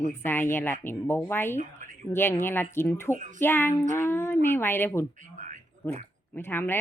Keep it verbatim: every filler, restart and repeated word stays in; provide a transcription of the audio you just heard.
ลูกชายยายรัดนี่บ่ไหวแย่งยายรัดกินทุกอย่างเอ้ยไม่ไหวเลยพุ่น พุ่นไม่ทำแล้ว